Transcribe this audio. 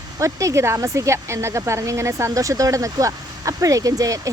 ഒറ്റയ്ക്ക് താമസിക്കാം എന്നൊക്കെ പറഞ്ഞിങ്ങനെ സന്തോഷത്തോടെ നിൽക്കുക. അപ്പോഴേക്കും ജയൻ,